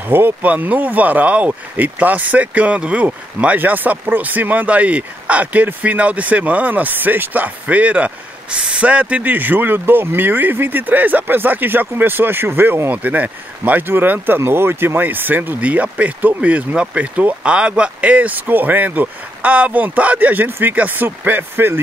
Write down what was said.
Roupa no varal e tá secando, viu? Mas já se aproximando aí aquele final de semana, sexta-feira, 7 de julho de 2023, apesar que já começou a chover ontem, né? Mas durante a noite, amanhecendo o dia, apertou mesmo, né? Apertou, água escorrendo à vontade e a gente fica super feliz.